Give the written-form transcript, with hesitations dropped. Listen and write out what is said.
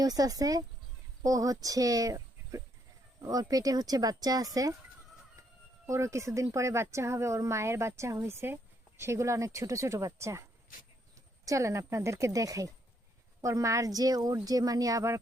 News আছে, ও হচ্ছে ওর পেটে হচ্ছে বাচ্চা আছে, ওরও কিছুদিন পরে বাচ্চা হবে। ওর মায়ের বাচ্চা হয়েছে, সেগুলো অনেক ছোট ছোট বাচ্চা। চলেন আপনাদেরকে দেখাই। ওর মার যে ওর যে মানে আবার।